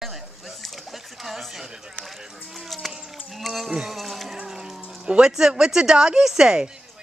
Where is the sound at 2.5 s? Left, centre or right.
Centre.